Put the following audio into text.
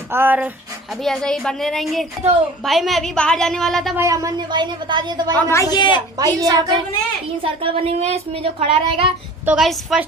और अभी ऐसे ही बने रहेंगे। तो भाई मैं अभी बाहर जाने वाला था, भाई अमन ने भाई ने बता दिया। तो भाई ये तीन सर्कल बने हुए हैं, इसमें जो खड़ा रहेगा। तो गाइस फर्स्ट।